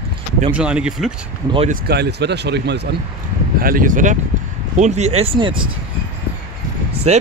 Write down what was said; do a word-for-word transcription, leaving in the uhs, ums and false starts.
Wir haben schon eine gepflückt und heute ist geiles Wetter. Schaut euch mal das an. Herrliches Wetter. Und wir essen jetzt. Selbst.